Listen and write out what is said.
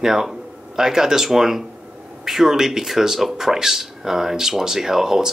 Now, I got this one purely because of price. I just want to see how it holds